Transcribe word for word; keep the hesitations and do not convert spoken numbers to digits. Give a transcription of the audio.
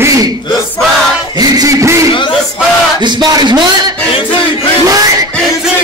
The spot. N T P. The spot. The spot is what? N T P. What? N T P.